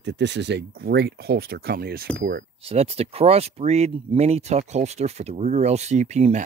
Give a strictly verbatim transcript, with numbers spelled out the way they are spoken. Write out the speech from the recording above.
That this is a great holster company to support. So that's the Crossbreed Mini Tuck holster for the Ruger L C P Max.